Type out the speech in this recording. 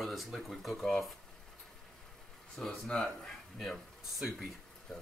This liquid Cookoff, so it's not, you know, soupy.